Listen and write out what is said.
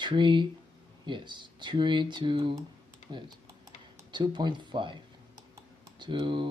3, yes, 3 to, yes, 2.5 to.